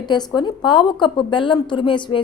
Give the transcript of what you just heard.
పెట్టేసుకొని పావు కప్పు బెల్లం తురిమేసి.